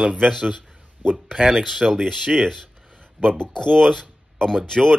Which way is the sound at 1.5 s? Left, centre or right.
Centre.